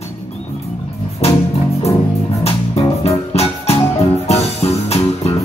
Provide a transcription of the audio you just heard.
(no speech)